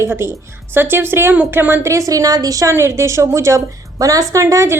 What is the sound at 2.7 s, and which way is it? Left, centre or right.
Speech, right.